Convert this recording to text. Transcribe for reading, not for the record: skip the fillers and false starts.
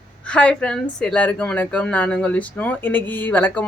Hi friends, எல்லாருக்கும் வணக்கம். நான் உங்கள் விஷ்ணு. இன்றைக்கி வழக்கம்.